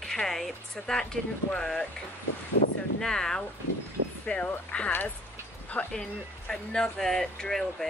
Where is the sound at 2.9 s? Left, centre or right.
Centre.